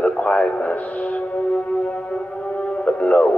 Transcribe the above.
The quietness, but no.